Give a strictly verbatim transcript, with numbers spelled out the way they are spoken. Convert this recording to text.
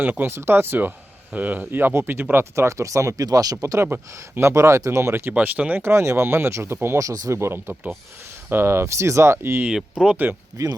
Консультацію е, і або підібрати трактор саме під ваші потреби, набирайте номер, який бачите на екрані, вам менеджер допоможе з вибором. Тобто е, всі за і проти він.